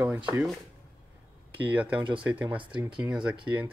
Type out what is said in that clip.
Antigo, que até onde eu sei tem umas trinquinhas aqui entre.